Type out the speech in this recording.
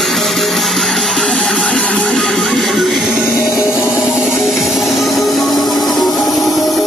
(no speech)